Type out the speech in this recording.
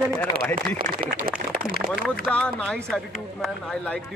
Manoj da, nice attitude, man. I like.